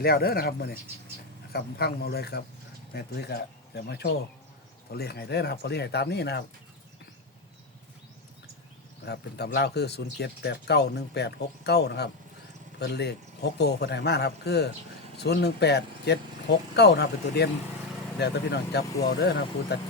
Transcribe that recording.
แล้วเด้อนะครับมื้อนี้ นะครับพังมาเลยครับแม่ตุ้ยก็จะมาโชว์ ตัวเลขให้เด้อนะครับตัวเลขให้ตามนี้นะครับ นะครับ เป็นตำราคือ 07891869 นะครับ เพิ่นเลข6ตัวเพิ่นให้มานะครับ คือ 018769 นะครับเป็นตัวเด่น แล้วแต่พี่น้องจับตัวเอาเด้อนะครับผู้ตัด